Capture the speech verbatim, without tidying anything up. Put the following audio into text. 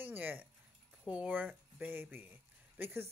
It. Poor baby. Because